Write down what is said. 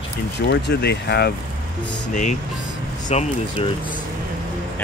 In Georgia, they have snakes, some lizards,